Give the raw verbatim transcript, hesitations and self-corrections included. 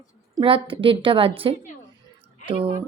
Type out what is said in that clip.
রাত দেড়টা বাজছে। তো।